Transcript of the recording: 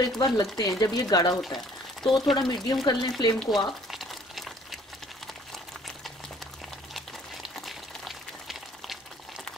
एक बार लगते हैं जब ये गाढ़ा होता है, तो थोड़ा मीडियम कर लें फ्लेम को आप।